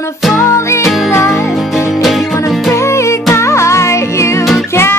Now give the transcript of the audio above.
Fall in love, if you wanna break my heart, you can.